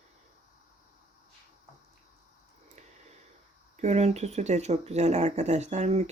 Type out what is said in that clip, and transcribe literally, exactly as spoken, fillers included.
Görüntüsü de çok güzel arkadaşlar.